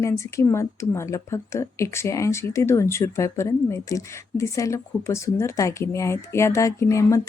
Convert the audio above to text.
यांची किंमत तुम्हाला फक्त 180 ते 200 रुपयापर्यंत मिळतील. दिसायला खूपच सुंदर दागिने आहेत. या दागिन्यामध्ये.